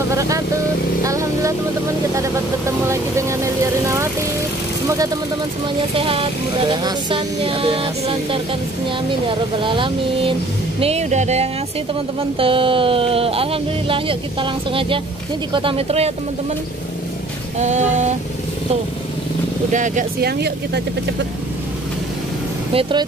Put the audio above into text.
Wabarakatuh. Alhamdulillah teman-teman, kita dapat bertemu lagi dengan Nelly Rinawati. Semoga teman-teman semuanya sehat, mudahkan urusannya, dilancarkan rezekinya, amin ya rabbal alamin. Nih udah ada yang ngasih teman-teman tuh. Alhamdulillah, yuk kita langsung aja. Ini di Kota Metro ya teman-teman. Tuh udah agak siang, yuk kita cepet-cepet. Metro.